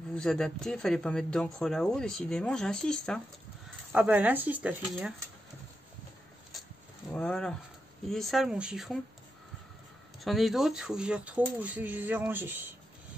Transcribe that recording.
Vous vous adaptez, fallait pas mettre d'encre là-haut, décidément, j'insiste. Hein. Ah bah elle insiste la fille. Hein. Voilà. Il est sale mon chiffon. J'en ai d'autres, faut que je les retrouve où c'est que je les ai rangés.